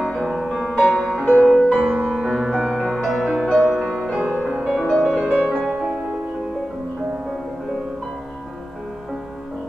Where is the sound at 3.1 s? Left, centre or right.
Centre.